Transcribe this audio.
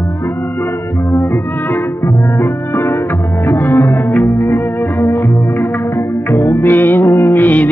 ඔබෙන්.